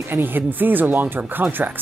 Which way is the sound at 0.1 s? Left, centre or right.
Right.